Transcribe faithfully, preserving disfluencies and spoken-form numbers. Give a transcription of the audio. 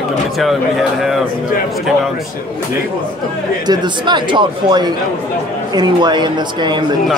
The mentality we had to have, you know, just came out and did it. Did the smack talk play any way in this game? That No.